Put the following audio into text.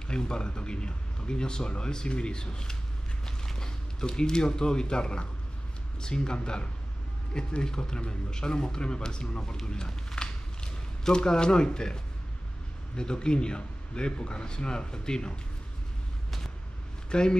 Hay un par de Toquinho. Toquinho solo, sin Vinicius. Toquinho todo guitarra, sin cantar. Este disco es tremendo, ya lo mostré, me parece, en una oportunidad. Toca da Noite, de Toquinho, de época nacional argentino. Caimi.